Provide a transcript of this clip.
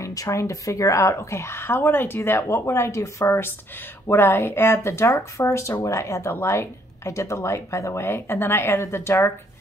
Trying to figure out, okay, how would I do that? What would I do first? Would I add the dark first or would I add the light? I did the light, by the way, and then I added the dark.